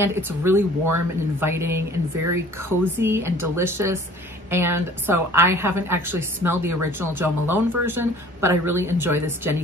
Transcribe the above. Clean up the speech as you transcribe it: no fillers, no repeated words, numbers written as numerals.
And it's really warm and inviting and very cozy and delicious. And so I haven't actually smelled the original Jo Malone version, but I really enjoy this Jenny.